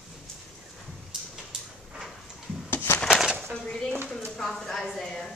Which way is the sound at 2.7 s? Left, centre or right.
Left.